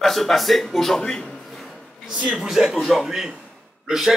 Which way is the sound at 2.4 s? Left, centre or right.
Centre.